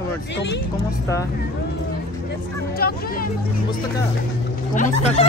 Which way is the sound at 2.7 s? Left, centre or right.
Left.